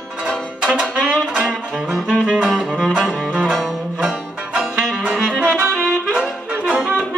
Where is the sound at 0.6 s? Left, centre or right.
Centre.